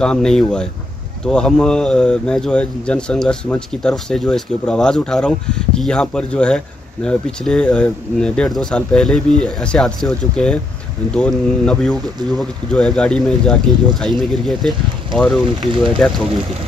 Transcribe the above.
काम नहीं हुआ है। तो मैं जो है जनसंघर्ष मंच की तरफ से जो है इसके ऊपर आवाज़ उठा रहा हूँ कि यहाँ पर जो है पिछले 1.5-2 साल पहले भी ऐसे हादसे हो चुके हैं। दो नवयुवक जो है गाड़ी में जाके जो खाई में गिर गए थे और उनकी जो है डेथ हो गई थी।